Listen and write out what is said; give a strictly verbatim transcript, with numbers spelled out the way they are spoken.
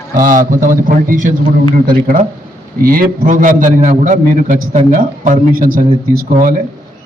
ఆ, కొంతమంది పొలిటీషియన్స్ కూడా ఉండి ఉంటారు ఇక్కడ. ఏ ప్రోగ్రామ్ జరిగినా కూడా మీరు ఖచ్చితంగా పర్మిషన్స్ అనేది తీసుకోవాలి.